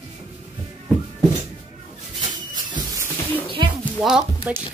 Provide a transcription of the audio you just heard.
You can't walk, but you